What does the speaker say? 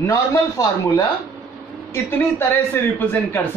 Normal formula इतनी तरह से रिप्रेजेंट कर।